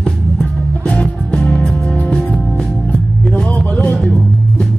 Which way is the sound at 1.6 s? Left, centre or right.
Left.